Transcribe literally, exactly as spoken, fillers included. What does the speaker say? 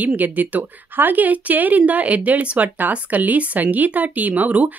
ಗೆದ್ದಿತ್ತು. ಹಾಗೆ ಚೇರಿಂದ ಎದ್ದೇಳಿಸುವ ಟಾಸ್ಕ್ ಅಲ್ಲಿ ಸಂಗೀತ ಟೀಮ್ ಅವರು.